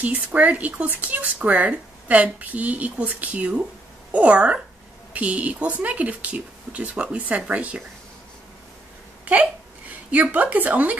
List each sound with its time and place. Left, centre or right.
0.0 s a woman's voice: right
9.2 s speech: centre